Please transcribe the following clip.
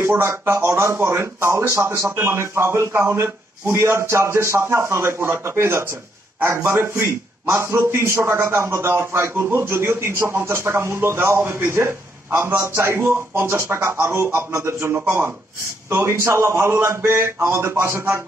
প্রোডাক্টটা অর্ডার করেন তাহলে সাথে সাথে মানে ট্রাভেল কাহনের কুরিয়ার চার্জের সাথে আপনারা এই প্রোডাক্টটা পেয়ে যাচ্ছেন একবারে ফ্রি। মাত্র 300 টাকাতে আমরা দেওয়ার ট্রাই করব, যদিও 350 টাকা মূল্য দেওয়া হবে পেজে, আমরা চাইবো 50 টাকা আরো আপনাদের জন্য কমানো। তো ইনশাল্লাহ ভালো লাগবে, আমাদের পাশে থাকবে।